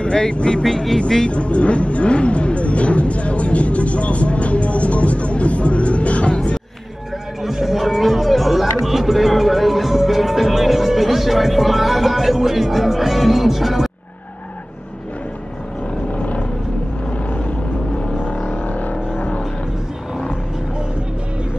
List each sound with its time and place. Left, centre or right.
0.0 s speech: left
0.7 s music: centre
1.3 s speech: left
7.4 s music: centre
16.2 s vehicle: left
18.5 s vehicle: left